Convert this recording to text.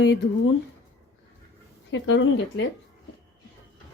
हे धुवून हे करून घेतले.